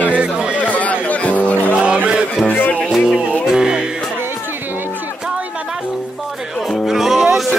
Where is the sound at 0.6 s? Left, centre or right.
Left.